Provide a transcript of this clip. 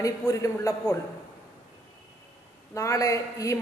മണിപ്പൂരിലുമുള്ളപ്പോൾ നാളെ ഈ